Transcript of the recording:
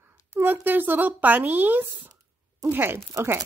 Look, there's little bunnies. Okay.